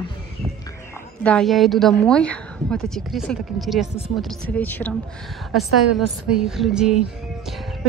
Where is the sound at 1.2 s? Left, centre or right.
Centre.